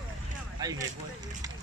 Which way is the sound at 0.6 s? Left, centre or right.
Centre.